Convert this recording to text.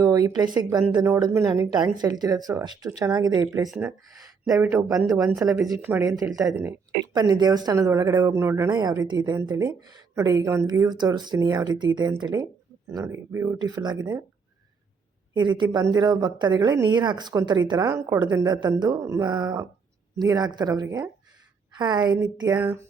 ಈ ಪ್ಲೇಸಿಗೆ ಬಂದು ನೋಡಿದ್ಮೇಲೆ ನನಗೆ thanks ಹೇಳ್ತಿರೋದು. ಸೊ ಅಷ್ಟು ಚೆನ್ನಾಗಿದೆ ಈ ಪ್ಲೇಸ್ನ. ದಯವಿಟ್ಟು ಬಂದು ಒಂದ್ಸಲ ವಿಸಿಟ್ ಮಾಡಿ ಅಂತ ಹೇಳ್ತಾ ಇದ್ದೀನಿ. ಬನ್ನಿ, ದೇವಸ್ಥಾನದ ಒಳಗಡೆ ಹೋಗಿ ನೋಡೋಣ ಯಾವ ರೀತಿ ಇದೆ ಅಂತೇಳಿ. ನೋಡಿ, ಈಗ ಒಂದು ವ್ಯೂ ತೋರಿಸ್ತೀನಿ ಯಾವ ರೀತಿ ಇದೆ ಅಂತೇಳಿ. ನೋಡಿ, ಬ್ಯೂಟಿಫುಲ್ ಆಗಿದೆ. ಈ ರೀತಿ ಬಂದಿರೋ ಭಕ್ತಾದಿಗಳೇ ನೀರು ಹಾಕ್ಸ್ಕೊತಾರೆ. ಈ ಥರ ಕೊಡದಿಂದ ತಂದು ನೀರು ಹಾಕ್ತಾರೆ ಅವರಿಗೆ. ಹಾಯ್ ನಿತ್ಯ.